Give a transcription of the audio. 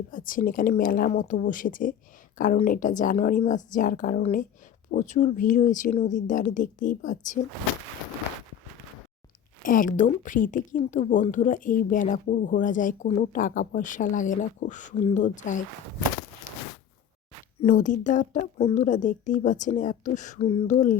পাচ্ছেন এখানে মেলার মতো বসেছে, কারণ এটা জানুয়ারি মাস, যার কারণে প্রচুর ভিড় হয়েছে নদীর ধারে, দেখতেই পাচ্ছেন। একদম ফ্রিতে কিন্তু বন্ধুরা এই বেনাপুর ঘোরা যায়, কোনো টাকা পয়সা লাগে না, খুব সুন্দর জায়গা। নদীর ধারটা বন্ধুরা দেখতেই পাচ্ছেন এত সুন্দর।